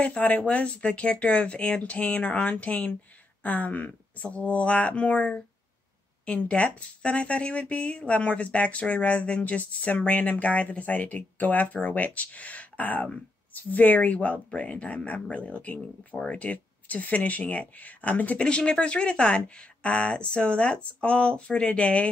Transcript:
I thought it was. The character of Antaine or Antaine is a lot more in depth than I thought he would be. A lot more of his backstory rather than just some random guy that decided to go after a witch. It's very well written. I'm really looking forward to finishing it and to finishing my first readathon. So that's all for today.